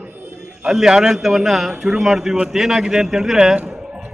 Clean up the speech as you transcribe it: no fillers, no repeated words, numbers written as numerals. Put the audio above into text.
ಅಲ್ಲಿ ಆಡಳಿತವನ್ನು ಶುರು ಮಾಡಿದ್ವಿ. ಇವತ್ತೇನಾಗಿದೆ ಅಂತ ಹೇಳಿದ್ರೆ,